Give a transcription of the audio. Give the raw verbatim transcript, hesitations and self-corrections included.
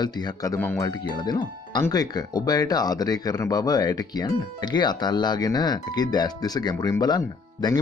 තිහක් අද මං ඔයාලට කියලා දෙනවා. අංක එක, ඔබ ඇයට ආදරය කරන බව ඇයට කියන්න. ඇගේ අත අල්ලාගෙන ඇගේ දැස් දෙස ගැඹුරින් බලන්න. දැන්.